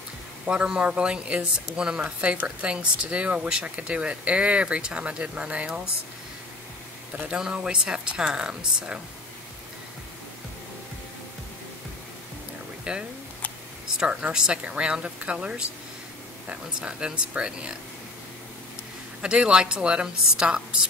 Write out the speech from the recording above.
Water marbling is one of my favorite things to do. I wish I could do it every time I did my nails, but I don't always have time, so there we go. Starting our second round of colors. That one's not done spreading yet. I do like to let them stop.